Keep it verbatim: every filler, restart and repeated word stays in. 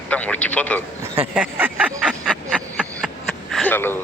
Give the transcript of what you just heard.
మొత్తం ఉడికిపోతుంది అసలు.